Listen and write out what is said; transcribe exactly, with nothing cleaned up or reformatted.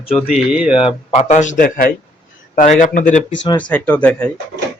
যদি বাতাস দেখাই, তার আগে আপনাদের পিছনের সাইডটাও দেখাই।